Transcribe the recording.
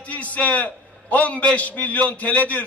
Ise 15 milyon TL'dir.